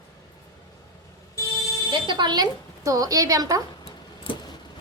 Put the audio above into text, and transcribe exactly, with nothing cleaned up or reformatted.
দেখতে পারলেন তো এই ব্যায়ামটা।